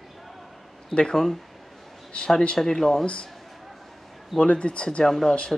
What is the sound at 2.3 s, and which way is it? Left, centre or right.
Speech, left.